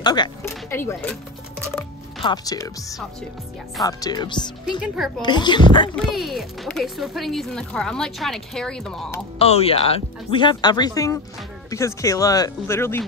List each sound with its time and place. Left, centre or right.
0.0 s speech: centre
1.7 s music: centre
3.8 s speech: centre
4.7 s speech: centre
5.2 s speech: centre
5.9 s speech: centre
9.4 s speech: centre